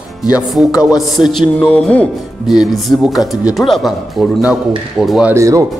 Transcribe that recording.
Yafuuka wa ssekinnoomu. Bye bizibu kati bye tulaba olunaku olwaleero.